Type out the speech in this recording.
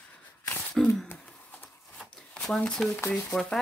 1, 2, 3, 4, 5.